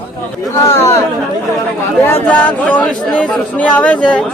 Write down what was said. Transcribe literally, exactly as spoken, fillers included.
બે હજાર ચોવીસની ચૂંટણી આવે છે.